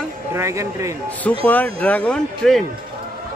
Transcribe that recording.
Dragon train. Super dragon train.